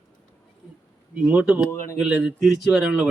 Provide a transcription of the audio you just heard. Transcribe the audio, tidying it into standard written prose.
ഇങ്ങോട്ട് പോവുകയാണെങ്കിൽ അത് തിരിച്ചു വരാനുള്ള.